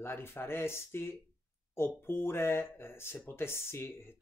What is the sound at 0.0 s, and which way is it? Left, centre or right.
Speech, left.